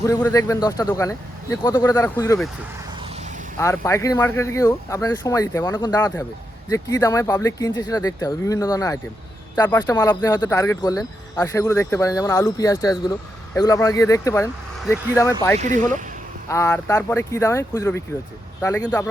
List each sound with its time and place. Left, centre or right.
0.0 s speech: centre
3.6 s speech: centre
15.5 s speech: right
16.5 s speech: centre